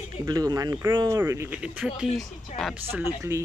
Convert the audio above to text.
Bloom and grow, really, really pretty. Absolutely.